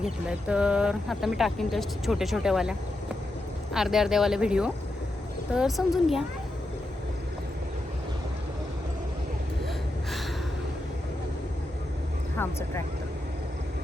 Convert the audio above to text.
घेतलं आहे. तर आता मी टाकीन त्या छोट्या छोट्यावाल्या अर्ध्या अर्ध्यावाल्या व्हिडिओ, तर समजून घ्या. हा आमचा ट्रॅक्टर.